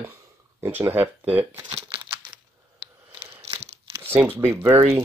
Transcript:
Inch and a half thick. Seems to be very